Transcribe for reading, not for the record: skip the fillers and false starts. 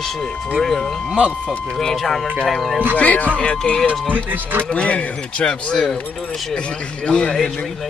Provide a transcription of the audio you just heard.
Shit, for real. Motherfucker. We ain't trying to entertainment, nigga. LKS, nigga. We in here. Trap City. We do this shit, man. You know what I'm saying? HB, nigga.